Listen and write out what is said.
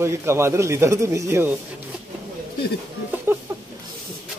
ꯑꯩꯈꯣꯏꯒꯤ ꯀꯃꯥꯟꯗꯔ ꯂꯤꯗꯔꯗꯨꯅꯤ ꯁꯤ ꯌꯦꯡꯉꯨ꯫